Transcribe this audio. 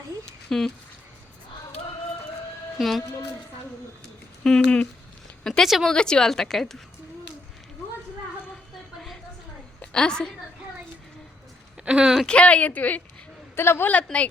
मग. त्याच्यामुळे गची आलता काय तू? असं खेळा येते होय. तुला बोलत नाही.